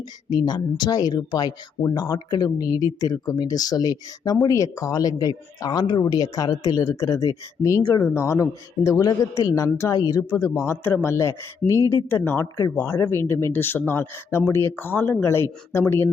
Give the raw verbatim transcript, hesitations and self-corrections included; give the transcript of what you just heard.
நீ நன்றாய் இருப்பாய், உன் நாட்களும் நீடித்திருக்கும் என்று சொல்லி. நம்முடைய காலங்கள் ஆண்டவருடைய கரத்தில் இருக்கிறது. நீங்களும் நானும் இந்த உலகத்தில் நன்றாய் இருப்பது மாத்திரமல்ல, நீடித்த நாட்கள் வாழ வேண்டும் என்று சொன்னால் நம்முடைய காலங்களை, நம்முடைய.